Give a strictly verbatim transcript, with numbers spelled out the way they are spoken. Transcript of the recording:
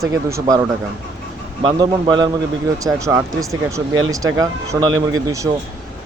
থেকে দুশো বারো টাকা। বান্দরবন ব্রয়লার মুরগি বিক্রি হচ্ছে একশো আটত্রিশ থেকে একশো বিয়াল্লিশ টাকা। সোনালী মুরগি দুইশো।